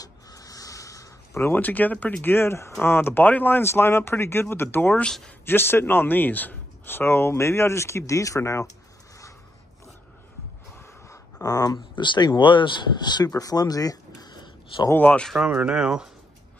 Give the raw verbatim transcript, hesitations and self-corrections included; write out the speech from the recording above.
But it went together pretty good. Uh, the body lines line up pretty good with the doors, just sitting on these. So maybe I'll just keep these for now. Um, this thing was super flimsy. It's a whole lot stronger now.